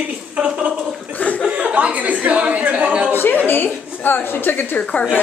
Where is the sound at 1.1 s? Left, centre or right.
Left.